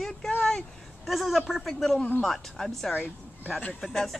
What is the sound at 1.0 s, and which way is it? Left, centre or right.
A man's voice, centre.